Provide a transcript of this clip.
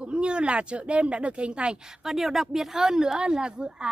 Cũng như là chợ đêm đã được hình thành. Và điều đặc biệt hơn nữa là dự án.